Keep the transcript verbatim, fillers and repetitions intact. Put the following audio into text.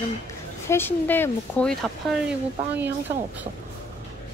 셋인데 뭐 거의 다 팔리고 빵이 항상 없어.